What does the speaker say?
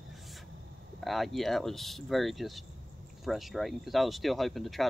Yeah, it was very just frustrating because I was still hoping to try